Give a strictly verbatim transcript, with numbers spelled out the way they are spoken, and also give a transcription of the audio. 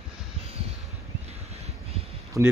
Und hier